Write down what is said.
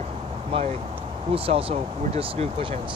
My Wu style, so we're just doing push hands.